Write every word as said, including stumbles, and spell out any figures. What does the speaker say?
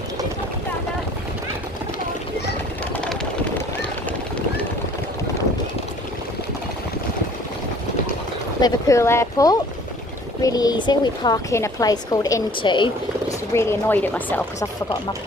Liverpool Airport, really easy. We park in a place called Intu. Just really annoyed at myself because I've forgotten my